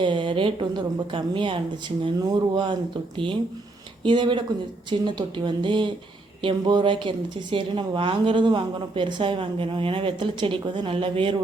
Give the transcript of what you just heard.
Rate வந்து ரொம்ப கம்மியாக இருந்துச்சுங்க. 100 ரூபா அந்த தொட்டி. இதை விட கொஞ்சம் சின்ன தொட்டி வந்து 80 ரூபாய்க்கு இருந்துச்சு. சரி, நம்ம வாங்குறதும் வாங்குறோம், பெருசாகவே வாங்குறோம். ஏன்னா வெத்தலை செடிக்கு வந்து நல்லா வேர்.